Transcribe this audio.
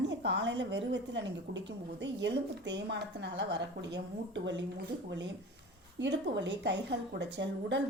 காலையில் வெறும் வயிற்றுல நீங்கள் குடிக்கும்போது எலும்பு தேய்மானத்தினால வரக்கூடிய மூட்டு வலி, முதுகு வலி, இடுப்பு வலி, கைகால் குடைச்சல், உடல்.